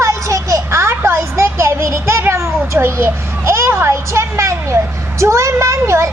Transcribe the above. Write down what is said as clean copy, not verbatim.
હોય છે કે આ ટોયઝને કેવી રીતે રમવું જોઈએ, એ હોય છે મેન્યુઅલ. જો એ મેન્યુઅલ.